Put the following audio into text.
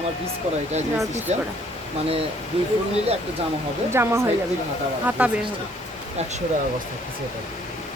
আমার পিস করা এটা যে সিস্টেম, মানে দুই ফুল নিলে একটা জামা হবে, জামা হয়ে যাবে, হাতা বের হবে। 100 টাকা গজ থাকতেছে এটা।